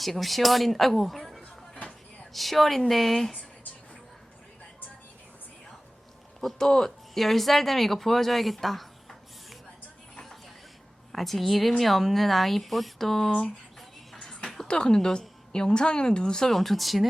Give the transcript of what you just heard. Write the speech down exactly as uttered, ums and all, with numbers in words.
지금 시월인, 아이고, 시월인데 뽀또 열 살 되면 이거 보여줘야겠다. 아직 이름이 없는 아이 뽀또. 뽀또, 근데 너 영상에는 눈썹이 엄청 진해.